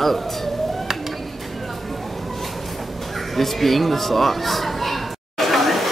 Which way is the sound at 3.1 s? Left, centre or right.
Centre.